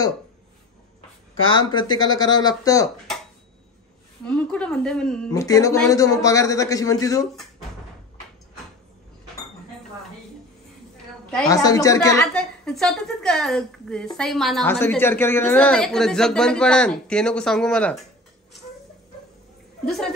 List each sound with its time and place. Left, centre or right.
1.5 s speech: centre
4.3 s speech: centre
11.3 s a woman's voice: centre
19.8 s a woman's voice: centre